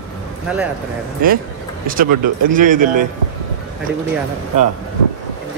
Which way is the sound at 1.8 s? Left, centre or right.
Right.